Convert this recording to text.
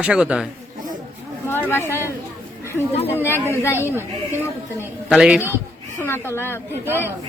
বাসা কোথায়? আমার বাসায় আমি তো চিনি, একদম যাই না, চিনবো করতে নেই। তাহলে সোনাতলা থেকে।